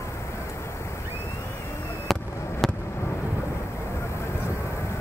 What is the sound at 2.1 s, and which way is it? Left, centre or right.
Fireworks, centre.